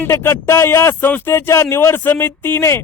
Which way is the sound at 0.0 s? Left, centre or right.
Left.